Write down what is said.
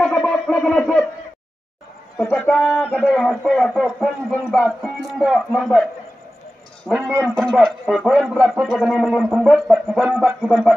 Kabok na kanasip. Kejaka kadai hapo hapo pun jeng ba tindo nongbat. Melian pembot, pun berapit ya kami melian pembot, bat kiban bat kiban.